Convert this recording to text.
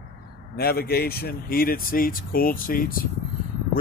Navigation, heated seats, cooled seats.